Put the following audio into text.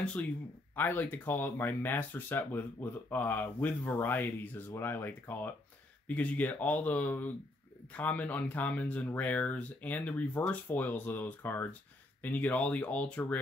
Essentially, I like to call it my master set with varieties is what I like to call it, because you get all the common, uncommons, and rares, and the reverse foils of those cards. Then you get all the ultra